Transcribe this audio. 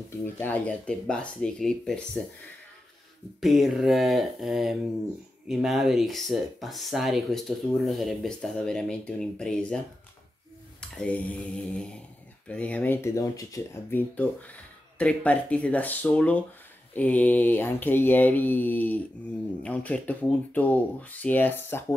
Continuità, gli alti e bassi dei Clippers, per i Mavericks passare questo turno sarebbe stata veramente un'impresa. E praticamente Doncic ha vinto tre partite da solo e anche ieri a un certo punto si è assaporato.